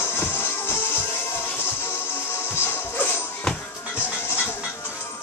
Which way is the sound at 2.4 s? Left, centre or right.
Left.